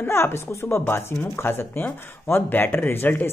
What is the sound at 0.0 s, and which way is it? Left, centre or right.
Speech, left.